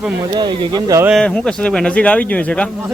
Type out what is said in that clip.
મજા આવી ગઈ, કેમ કે હવે શું કહેશે ભાઈ, નજીક આવી ગયું છે કા?